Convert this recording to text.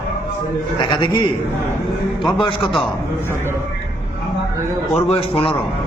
দেখা দেখি। তোমার বয়স কত? ওর বয়স 15।